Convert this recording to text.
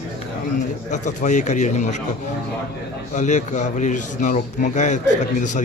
О твоей карьере немножко. Олег Валерьевич Знарок помогает как.